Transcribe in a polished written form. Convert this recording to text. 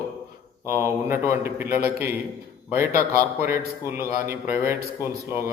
ఉన్నటువంటి పిల్లలకి బయట కార్పొరేట్ స్కూళ్ళు కానీ ప్రైవేట్ స్కూల్స్లో.